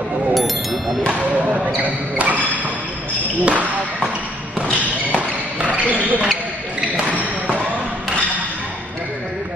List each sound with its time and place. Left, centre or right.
0.3 s a sound: centre
1.7 s speech: right
5.8 s basketball bounce: right